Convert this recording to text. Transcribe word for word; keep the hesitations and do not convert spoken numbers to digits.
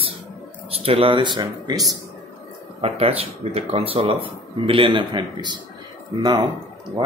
Stellaris handpiece attached with the console of Millennium handpiece. Now, why